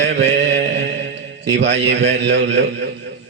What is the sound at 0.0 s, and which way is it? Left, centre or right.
Speech, right.